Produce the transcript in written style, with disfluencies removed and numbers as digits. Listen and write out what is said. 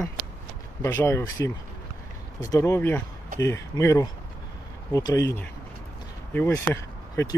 Бажаю всім здоров'я і миру в Україні. І ось хотів.